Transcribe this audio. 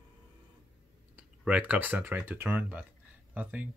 Right capstan trying to turn, but nothing.